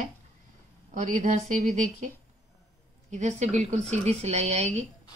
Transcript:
और इधर से भी देखिए, इधर से बिल्कुल सीधी सिलाई आएगी।